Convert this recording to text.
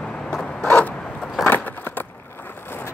(no speech)